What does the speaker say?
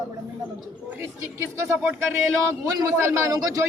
किसको सपोर्ट कर रहे हैं लोग? उन मुसलमानों को जो।